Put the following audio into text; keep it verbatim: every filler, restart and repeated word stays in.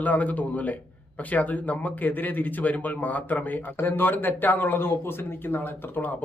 നല്ലതാന്നൊക്കെ തോന്നും അല്ലേ? പക്ഷെ അത് നമുക്കെതിരെ തിരിച്ചു വരുമ്പോൾ മാത്രമേ അതെന്തോരം തെറ്റാന്നുള്ളതും ഓപ്പോസിറ്റ് നിൽക്കുന്ന ആളെ എത്രത്തോളം.